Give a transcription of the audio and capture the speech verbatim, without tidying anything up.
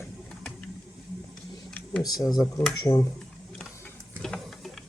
І все, закручуємо.